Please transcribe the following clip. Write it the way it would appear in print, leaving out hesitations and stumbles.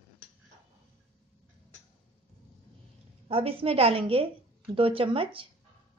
अब इसमें डालेंगे 2 चम्मच।